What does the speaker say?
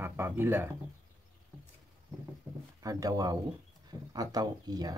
Apabila ada wawu atau iya.